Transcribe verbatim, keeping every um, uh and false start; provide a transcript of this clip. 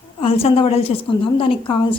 అలసంద వడలు చేసుకుందాం. దానికి కావాల్సిన.